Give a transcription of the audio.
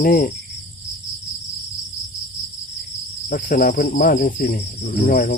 นี่ ลักษณะเพิ่นมาจังซี่นี่ย่อยลง